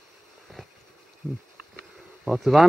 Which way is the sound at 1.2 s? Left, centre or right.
Centre.